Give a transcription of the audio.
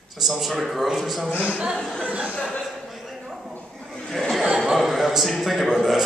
Is that some sort of growth or something? It's completely normal. Okay, well, I'm gonna have a seat and think about that.